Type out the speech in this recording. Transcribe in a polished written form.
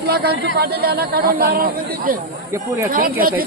गणसू पाटील यांना काढून नारळ. ते पुऱ्या.